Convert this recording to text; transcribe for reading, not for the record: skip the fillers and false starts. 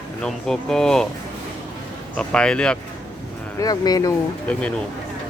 นมโกโก้ ต่อไปเลือก เลือกเมนู เลือกเมนู